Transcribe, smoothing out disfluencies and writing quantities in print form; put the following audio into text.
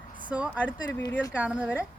So അടുത്തൊരു വീഡിയോയിൽ കാണുന്നവരെ.